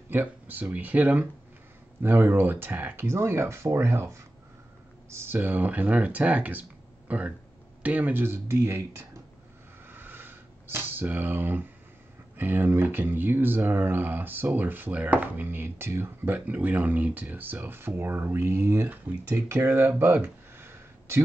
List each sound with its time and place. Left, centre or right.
0.1 s speech: right
3.1 s speech: right
9.8 s sniff: right
12.4 s speech: right
16.3 s speech: right
18.9 s speech: right
19.5 s a sound: right